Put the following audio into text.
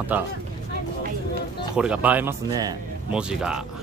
またこれが映えますね、文字が。